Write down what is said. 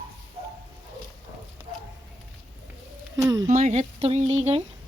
മഴത്തുള്ളികൾ.